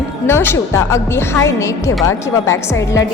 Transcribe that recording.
न शिवता अगदी हाय नेक ठेवा किंवा बॅक साईडला.